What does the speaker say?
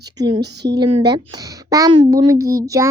Gülümseyelim be. Ben bunu giyeceğim.